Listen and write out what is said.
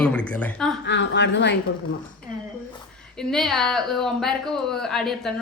മണിക്കല്ലേ? ആ, അവിടുന്ന് വാങ്ങിക്കൊടുക്കണം. ഇന്ന് 9:30 അടി എത്തണം.